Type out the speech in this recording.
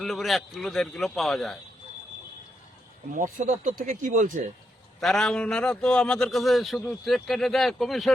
পরে 1 kilo 1.5 kilo পাওয়া যায়। মৎস্য দপ্তর থেকে কি বলছে? তারা ওনারা তো আমাদের কাছে শুধু চেক কেটে দেয়, কমিশন।